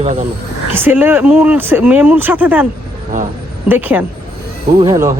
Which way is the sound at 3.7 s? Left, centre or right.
Centre.